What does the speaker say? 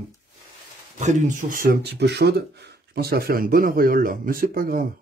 Près d'une source un petit peu chaude. Je pense que ça va faire une bonne auréole là, mais c'est pas grave.